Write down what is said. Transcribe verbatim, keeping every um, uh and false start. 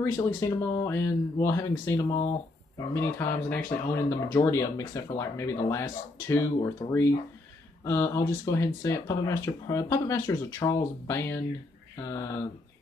Recently seen them all, and well, having seen them all many times and actually owning the majority of them except for like maybe the last two or three, uh, I'll just go ahead and say it. Puppet Master, uh, Puppet Master is a Charles Band uh,